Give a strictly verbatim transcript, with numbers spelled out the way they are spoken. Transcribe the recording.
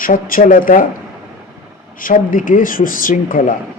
সচ্ছলতা, সবদিকে সুশৃঙ্খলা।